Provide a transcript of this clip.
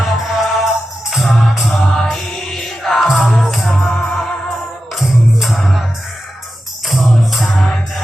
Sa kaitaasan.